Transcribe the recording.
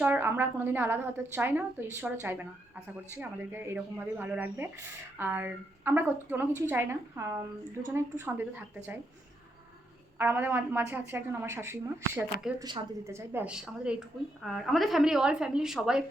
আমরা কোনোদিনই আলাদা হতে চাই না, তো ঈশ্বরও চাইবে না। আশা করছি আমাদেরকে এরকমভাবেই ভালো রাখবে। আর আমরা কোনো কিছুই চাই না, দুজনে একটু শান্তিতে থাকতে চাই। আর আমাদের মাঝে আছে একজন আমার শাশুড়ি মা, সে তাকেও একটু শান্তি দিতে চাই, ব্যাস আমাদের এইটুকুই। আর আমাদের family, all family সবাই একটু।